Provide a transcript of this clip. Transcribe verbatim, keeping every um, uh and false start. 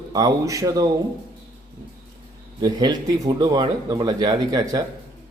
ഔഷധവും ഒരു ഹെൽത്തി ഫുഡുമാണ് നമ്മളെ ജാതിക്ക അച്ചാർ.